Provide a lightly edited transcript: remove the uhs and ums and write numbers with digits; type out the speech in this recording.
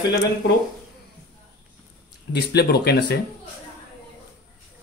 F11 Pro display broken আছে।